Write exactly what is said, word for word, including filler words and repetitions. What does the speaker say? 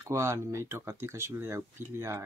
Kwa nimeitwa katika shule ya upili ya.